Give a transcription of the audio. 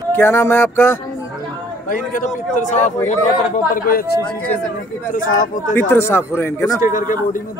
क्या नाम है आपका? भाई इनके तो पित्तर साफ हो रहे हैं, प्रॉपर प्रॉपर कोई अच्छी चीजें नहीं है, पित्तर साफ होते पितर साफ हो रहे हैं इनके ना, उसके करके बॉडी में।